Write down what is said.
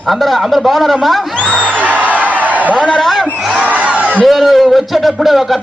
అందరూ బాగున్నారమ్మా? బాగున్నారా? నేను వచ్చేటప్పుడే ఒక